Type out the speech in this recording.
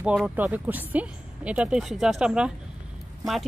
বড় টবে করছি, এটাতে জাস্ট আমরা মাটি।